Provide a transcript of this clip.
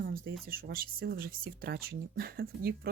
Вам здається, що ваші сили вже всі втрачені. Їх